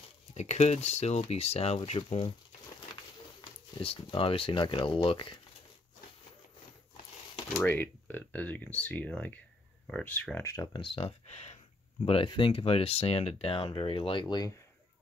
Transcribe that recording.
It could still be salvageable. It's obviously not going to look great, but as you can see, like where it's scratched up and stuff. But I think if I just sand it down very lightly,